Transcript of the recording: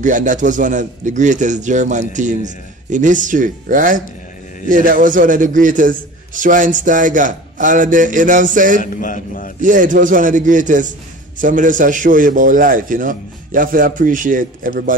And that was one of the greatest German teams in history, right? Yeah, that was one of the greatest. Schweinsteiger, all of them, you know what I'm saying? Mad, mad, mad. Yeah, it was one of the greatest. So I'm just show you about life, you know. You have to appreciate everybody.